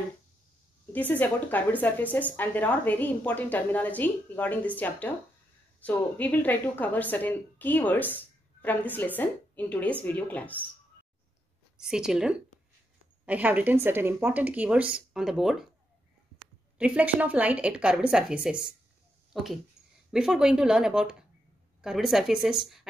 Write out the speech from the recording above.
This is about curved surfaces, and there are very important terminology regarding this chapter. So we will try to cover certain keywords from this lesson in today's video class. See children, I have written certain important keywords on the board. Reflection of light at curved surfaces. Okay, before going to learn about curved surfaces